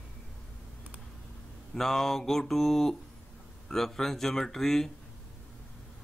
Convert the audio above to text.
Now go to reference geometry.